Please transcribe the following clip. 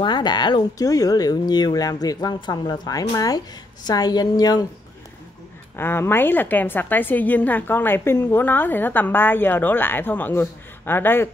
Quá đã luôn, chứa dữ liệu nhiều, làm việc văn phòng là thoải mái, size doanh nhân. Máy là kèm sạc tay xe zin ha. Con này pin của nó thì nó tầm 3 giờ đổ lại thôi mọi người. Đây.